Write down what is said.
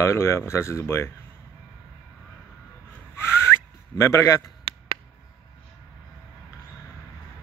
A ver lo que va a pasar si se puede. Ven para acá.